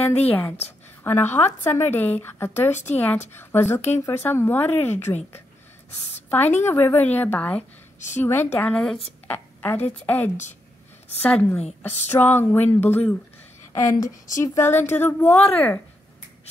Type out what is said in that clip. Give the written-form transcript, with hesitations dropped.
And the Ant. On a hot summer day, a thirsty ant was looking for some water to drink. Finding a river nearby, she went down at its edge. Suddenly, a strong wind blew, and she fell into the water.